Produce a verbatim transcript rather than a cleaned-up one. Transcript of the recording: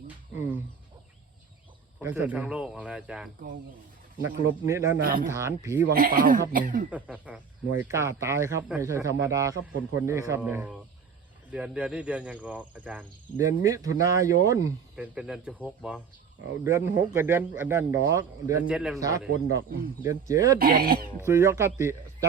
อืม ผมถือทั้งโลกอะไรอาจารย์ นักรบนิรนามฐานผีวังเปาครับนี่ หน่วยกล้าตายครับ ไม่ใช่ธรรมดาครับคนคนนี้ครับเนี่ย โอ้เดือนเดือนนี้เดือนยังก็อาจารย์ เดือนมิถุนายน เป็นเป็นเดือนจะหกบ่ เอาเดือนหกกับเดือนอันนั้นดอก เดือน เจ็ดเลยมันบ่ สากลดอก เดือนเจ็ดเดือนสุริยคติ